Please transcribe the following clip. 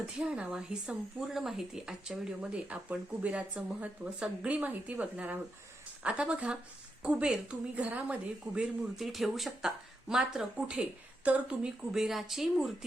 कधी आणावा ही संपूर्ण माहिती आजच्या व्हिडिओमध्ये आपण कुबेराचं महत्त्व सगळी माहिती बघणार आहोत. आता बघा, कुबेर तुम्ही घरामध्ये कुबेर मूर्ती ठेवू शकता, मात्र कुठे तर तुम्ही कुबेराची मूर्ती.